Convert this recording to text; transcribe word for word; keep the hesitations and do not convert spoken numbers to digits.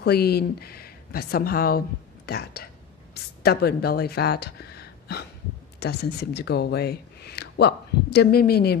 Clean, but somehow that stubborn belly fat doesn't seem to go away. Well, there may be many.